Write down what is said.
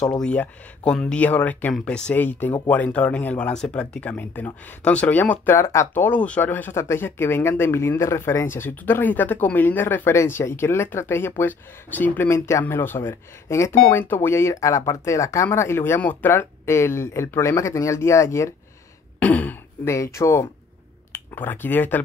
Solo día con 10 dólares que empecé y tengo 40 dólares en el balance prácticamente, ¿no? Entonces le voy a mostrar a todos los usuarios esa estrategia que vengan de mi link de referencia. Si tú te registraste con mi link de referencia y quieres la estrategia, pues simplemente házmelo saber. En este momento voy a ir a la parte de la cámara y les voy a mostrar el problema que tenía el día de ayer. De hecho, por aquí debe estar.